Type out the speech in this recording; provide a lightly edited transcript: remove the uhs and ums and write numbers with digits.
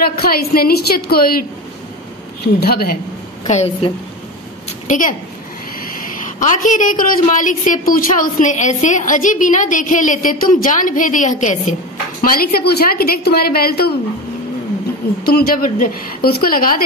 रखा इसने, निश्चित कोई ढब है उसने, ठीक है। आखिर एक रोज मालिक से पूछा उसने ऐसे, अजी बिना देखे लेते तुम जान भेद यह कैसे। मालिक से पूछा कि देख तुम्हारे बैल तो तुम जब उसको लगा।